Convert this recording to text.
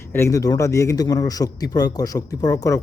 এটা কিন্তু দোনোটা দিয়ে কিন্তু মনে করো শক্তি প্রয়োগ করা।